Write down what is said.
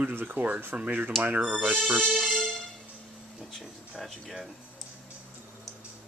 Of the chord from major to minor or vice versa. Let me change the patch again.